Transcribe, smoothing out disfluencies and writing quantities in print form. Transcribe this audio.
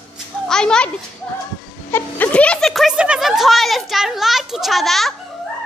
I might. It appears that Christopher's and Tyler's don't like each other.